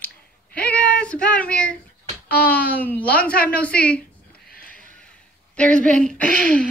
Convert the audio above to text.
Hey guys, Padam here. Long time no see. There's been